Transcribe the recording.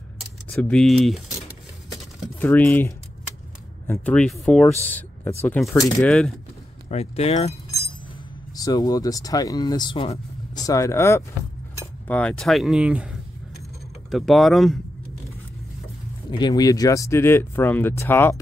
to be 3 3/4. That's looking pretty good right there. So we'll just tighten this one side up by tightening the bottom. Again, we adjusted it from the top.